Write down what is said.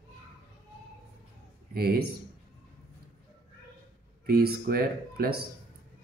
Is p square plus.